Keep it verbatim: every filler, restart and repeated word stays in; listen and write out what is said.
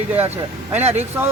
ગયા છે. અહીંના રિક્ષાઓ.